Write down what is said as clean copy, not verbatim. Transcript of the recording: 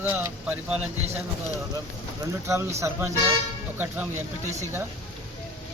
పరిపాలన చేశాను. ఒక రెండు టర్మ్లు సర్పంచ్గా, ఒక టర్మ్ ఎంపీటీసీగా.